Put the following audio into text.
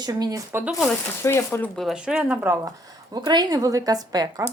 Що мені сподобалося, що я полюбила, що я набрала. В Україні велика спека.